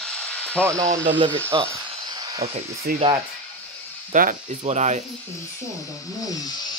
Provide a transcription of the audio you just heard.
Turn on the living up. Okay, you see that? That is what I.